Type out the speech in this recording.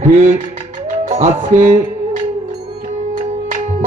আজকে।